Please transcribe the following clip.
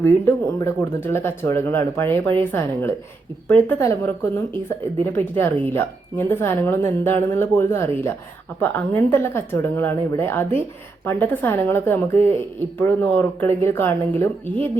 വീണ്ടും ഇവിടെ കൊടുത്തിട്ടുള്ള കച്ചവടങ്ങളാണ് പഴയ പഴയ സാധനങ്ങൾ. ഇപ്പോഴത്തെ തലമുറക്കൊന്നും ഇതിനെ പറ്റിയിട്ട് അറിയില്ല, ഇങ്ങനത്തെ സാധനങ്ങളൊന്നും എന്താണെന്നുള്ള പോലും അറിയില്ല. അപ്പോൾ അങ്ങനത്തെ ഉള്ള കച്ചവടങ്ങളാണ് ഇവിടെ. അത് പണ്ടത്തെ സാധനങ്ങളൊക്കെ നമുക്ക് ഇപ്പോഴൊന്നും ഓർക്കണമെങ്കിലും കാണണമെങ്കിലും ഈ.